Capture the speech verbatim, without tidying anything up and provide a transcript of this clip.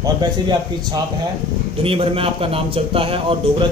और वैसे भी आपकी छाप है, दुनिया भर में आपका नाम चलता है और डोगरा।